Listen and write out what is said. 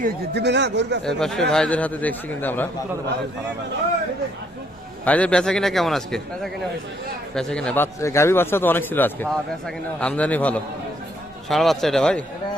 এ পাশে ভাইদের হাতে দেখছি কিন্তু আমরা। ভাইদের বেচা কিনা কেমন আজকে? বেচা কিনা বাচ্চা, গাভী বাচ্চা তো অনেক ছিল আজকে, আমদানি ভালো। ষাঁড় বাচ্চা এটা ভাই?